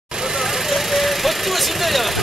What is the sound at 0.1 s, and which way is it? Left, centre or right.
Vehicle, right.